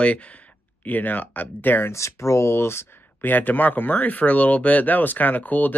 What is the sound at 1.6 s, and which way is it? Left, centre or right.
Speech, left.